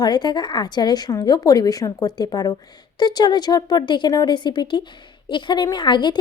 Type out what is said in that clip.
ঘরে থাকা আচারের সঙ্গেও পরিবেশন করতে পারো। তো চলো ঝটপট দেখে নাও রেসিপিটি। এখানে আমি আগে